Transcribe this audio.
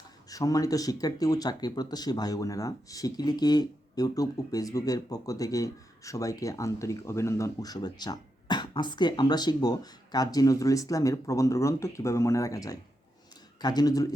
সম্মানিত শিক্ষার্থী ও চাকরি প্রত্যাশী ভাই বোনেরা, শিখিলিখি ইউটিউব ও ফেসবুকের পক্ষ থেকে সবাইকে আন্তরিক অভিনন্দন ও শুভেচ্ছা। আজকে আমরা শিখব কাজী নজরুল ইসলামের প্রবন্ধ গ্রন্থ কীভাবে মনে রাখা যায়। কাজী নজরুল।